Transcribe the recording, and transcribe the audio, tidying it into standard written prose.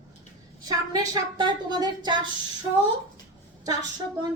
সামনের সপ্তাহে তোমাদের 400, 450।